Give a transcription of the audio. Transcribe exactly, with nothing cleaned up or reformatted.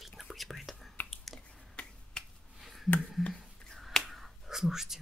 Видно быть, поэтому. Угу. Слушайте,